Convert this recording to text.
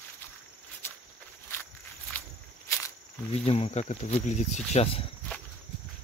Видимо, как это выглядит сейчас.